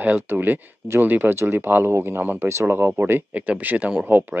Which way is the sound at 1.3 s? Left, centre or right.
Right.